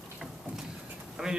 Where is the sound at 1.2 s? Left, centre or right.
Centre.